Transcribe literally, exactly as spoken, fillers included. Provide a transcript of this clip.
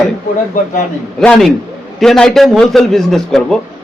Product but running. Running ten item wholesale business করব।